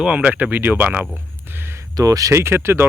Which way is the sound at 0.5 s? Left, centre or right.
Right.